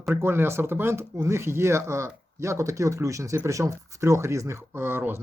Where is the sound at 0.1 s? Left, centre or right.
Right.